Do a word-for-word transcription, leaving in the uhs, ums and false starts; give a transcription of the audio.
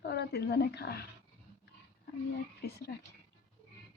ওরা তিনজনে খা, আমি এক পিস রাখি।